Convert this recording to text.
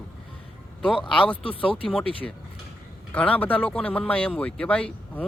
તો આ વસ્તુ સૌથી મોટી છે. ઘણા બધા લોકોને મનમાં એમ હોય કે ભાઈ, હું